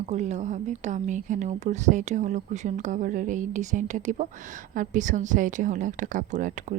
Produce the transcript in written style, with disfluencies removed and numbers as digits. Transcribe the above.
করলেও হবে। তো আমি এখানে উপর সাইডে হলো কুশন কভারের এই ডিজাইনটা দিব, আর পিছন সাইডে হলো একটা কাপড় অ্যাড করে।